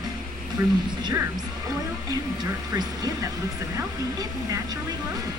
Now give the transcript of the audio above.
Removes germs, oil, and dirt for skin that looks so healthy it naturally glows.